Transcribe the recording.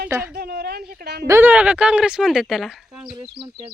धनोरा आणि इकडं. दोन का काँग्रेस म्हणतात त्याला. काँग्रेस म्हणतात.